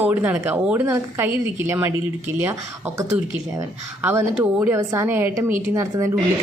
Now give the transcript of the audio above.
ഓടി നടക്കുക, ഓടി നടക്കുക, കയ്യിലിരിക്കില്ല, മടിയിലിരിക്കില്ല, ഒക്കത്തുരിക്കില്ല അവൻ. അവൻ വന്നിട്ട് ഓടി അവസാനം ഏട്ടൻ മീറ്റിംഗ് നടത്തുന്നതിന്റെ ഉള്ളിൽ.